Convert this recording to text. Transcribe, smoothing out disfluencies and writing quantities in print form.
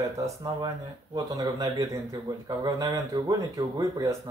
Это основание. Вот он, равнобедренный треугольник. А в равнобедренном треугольнике углы при основании.